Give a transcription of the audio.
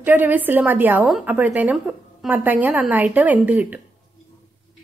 ഒരു വിസിൽ മതിയാവും. അപ്പോഴത്തേനും മത്തങ്ങ നന്നായിട്ട് വെന്ത് കിട്ടും.